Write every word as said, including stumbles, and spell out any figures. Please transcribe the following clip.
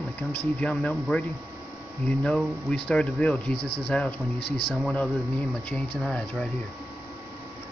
Come see John Melton Brady. You know we started to build Jesus' house when you see someone other than me and my chains and eyes right here.